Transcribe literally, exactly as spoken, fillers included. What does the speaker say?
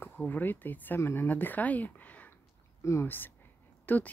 Говорити, і це мене надихає. Ось. Тут.